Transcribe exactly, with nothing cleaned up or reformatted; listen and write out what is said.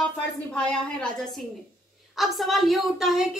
फर्ज निभाया है राजा सिंह ने। अब सवाल ये उठता है कि।